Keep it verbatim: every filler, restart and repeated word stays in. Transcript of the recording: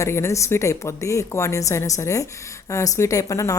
Curry అనేది sweet అయిపోద్ది. ఎక్కువ ఆనియన్స్ అయినా సరే స్వీట్ అయిపోయినా.